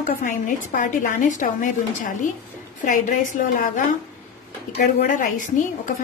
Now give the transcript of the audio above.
ఒక 5 మినిట్స్ పాటు ఇలానే స్టవ్ మీద ఉంచాలి. ఫ్రైడ్ రైస్లో లాగా ఇక్కడ కూడా రైస్ని ఒక